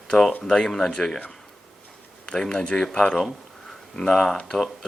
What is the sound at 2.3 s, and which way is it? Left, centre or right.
Speech, left.